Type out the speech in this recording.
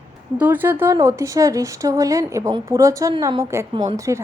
দুর্যোধন অতিশয় হৃষ্ট হলেন এবং পুরোচন নামক এক মন্ত্রীর